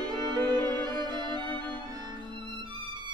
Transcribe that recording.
(no speech)